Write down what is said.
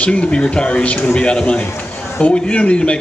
Soon-to-be retirees are going to be out of money. But we do need to make